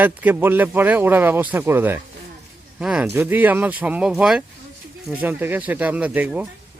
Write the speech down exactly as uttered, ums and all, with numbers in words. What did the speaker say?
কে বললে পরে ওরা ব্যবস্থা করে দেয়। হ্যাঁ, যদি আমার সম্ভব হয় মিশন থেকে, সেটা আমরা দেখব।